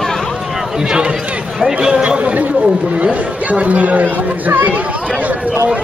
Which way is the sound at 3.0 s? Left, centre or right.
Right.